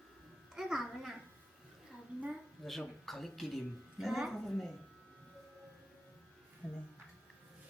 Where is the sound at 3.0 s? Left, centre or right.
Centre.